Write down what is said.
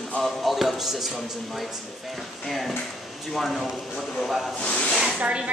All the other systems and lights and fans. And do you want to know what the robot has to do? Starting.